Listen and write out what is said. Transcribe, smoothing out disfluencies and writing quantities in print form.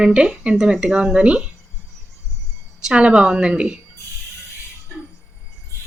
అంటే ఎంత మెత్తగా ఉందని, చాలా బాగుందండి.